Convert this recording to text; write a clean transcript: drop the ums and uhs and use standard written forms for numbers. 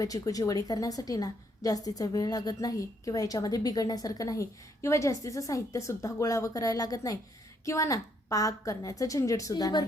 चिकूची वडी करण्यासाठी ना जास्तीचा वेळ लागत नाही किंवा याच्यामध्ये बिघडण्यासारखं नाही किंवा जास्तीचं साहित्यसुद्धा गोळावं करायला लागत नाही किंवा ना पाक करण्याचं झंझटसुद्धा नाही.